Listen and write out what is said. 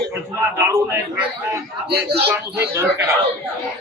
કચ્છમાં દારૂને ડ્રગ્સના જે દુકાનો છે એ બંધ કરાવો.